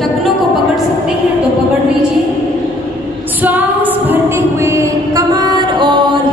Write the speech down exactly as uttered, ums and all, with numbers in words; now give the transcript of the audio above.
टखनों को पकड़ सकते हैं तो पकड़ लीजिए। श्वास भरते हुए कमर और।